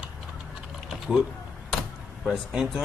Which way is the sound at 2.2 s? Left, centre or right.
Centre.